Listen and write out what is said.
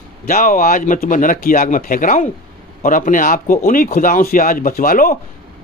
जाओ, आज मैं तुम्हें नरक की आग में फेंक रहा हूँ और अपने आप को उन्हीं खुदाओं से आज बचवा लो।